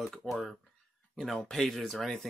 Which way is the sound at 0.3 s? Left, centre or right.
Centre.